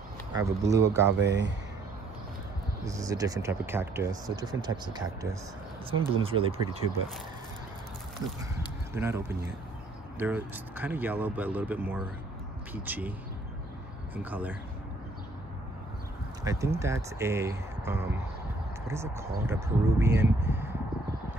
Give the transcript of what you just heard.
I have a blue agave. This is a different type of cactus. So different types of cactus. This one blooms really pretty too, but look, they're not open yet. They're kind of yellow, but a little bit more peachy in color. I think that's a, what is it called? A Peruvian.